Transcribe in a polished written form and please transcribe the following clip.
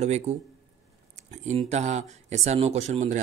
ಮಾಡಬೇಕು. ಇಂತಹ S R no question ಬಂದರೆ.